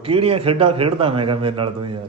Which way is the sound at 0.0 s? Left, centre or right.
Centre.